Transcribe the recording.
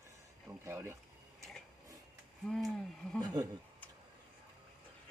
ตรงแถวเดียว